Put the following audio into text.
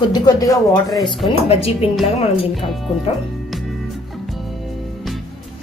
కొద్ది కొద్దిగా వాటర్ వేసుకొని బజ్జీ పిండిలాగా మనం దీన్ని కలుపుకుంటాం.